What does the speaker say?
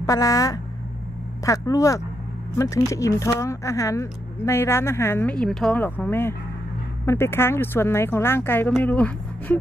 ปลาร้า ผักลวก มันถึงจะอิ่มท้องอาหารในร้านอาหารไม่อิ่มท้องหรอกของแม่ มันไปค้างอยู่ส่วนไหนของร่างกายก็ไม่รู้